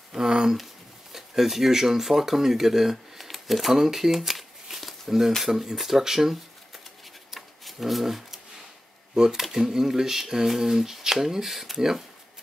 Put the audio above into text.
As usual in Falcam, you get a Allen key and then some instruction, both in English and Chinese. Yep.